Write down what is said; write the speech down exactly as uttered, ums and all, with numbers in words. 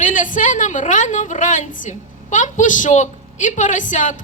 Принесе нам рано вранці пампушок і поросятко.